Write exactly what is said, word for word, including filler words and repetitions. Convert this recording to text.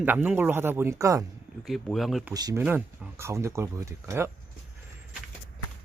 남는 걸로 하다 보니까 여기 모양을 보시면은 어, 가운데 걸 보여드릴까요?